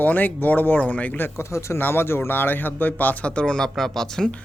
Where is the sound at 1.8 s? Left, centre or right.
Left.